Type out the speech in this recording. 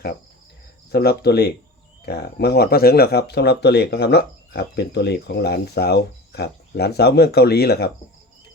ครับ สำหรับตัวเลขก็มาหอดมาถึงแล้วครับสำหรับตัวเลขนะครับเนาะครับเป็นตัวเลขของหลานสาวครับหลานสาวเมืองเกาหลีแหละครับ